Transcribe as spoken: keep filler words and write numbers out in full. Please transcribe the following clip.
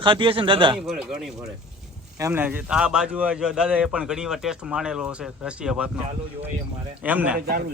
ખાધી હશે ને દાદા? ઘણી ભરે, ઘણી ભરે. એમને આ બાજુ જો દાદા એ પણ ઘણી વાર ટેસ્ટ માણેલો હશે રશિયા ભાતનો. ચાલુ જ હોય અમારે. એમને. ચાલુ.